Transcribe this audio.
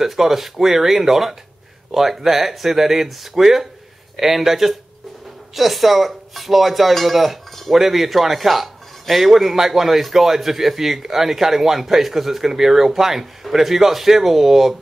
It's got a square end on it, like that. See that end square? And just so it slides over the whatever you're trying to cut. Now you wouldn't make one of these guides if you're only cutting one piece, because it's going to be a real pain. But if you've got several or